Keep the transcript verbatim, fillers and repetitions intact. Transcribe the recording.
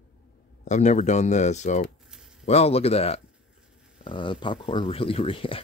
I've never done this, so, well, look at that. Uh, the popcorn really reacts.